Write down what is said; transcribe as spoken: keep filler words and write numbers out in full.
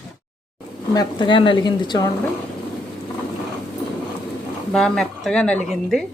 మెత్తగా నలిగింది చూడండి, బాగా మెత్తగా నలిగింది.